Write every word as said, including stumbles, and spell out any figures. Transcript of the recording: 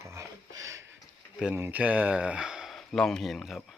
เป็นแค่ ร่องหินครับ